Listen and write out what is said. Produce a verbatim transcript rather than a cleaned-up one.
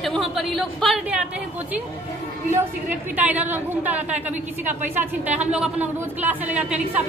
वहाँ पर ये लोग पर डे आते हैं कोचिंग। ये लोग सिगरेट पीता है, इधर उधर घूमता रहता है, कभी किसी का पैसा छीनता है। हम लोग अपना रोज क्लास चले जाते हैं, रिक्शा।